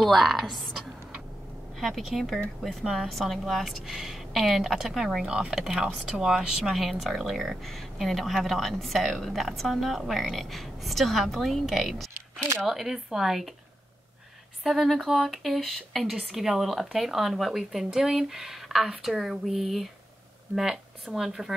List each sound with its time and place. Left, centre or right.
0.0 s speech: centre
5.2 s speech: centre
6.7 s speech: centre
12.4 s speech: right
12.6 s speech: centre
14.6 s speech: centre